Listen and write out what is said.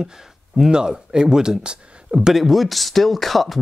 No, it wouldn't. But it would still cut